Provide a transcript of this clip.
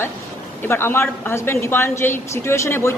এবার আমার হাজব্যান্ড দীপায়ন যেই সিচুয়েশনে বই।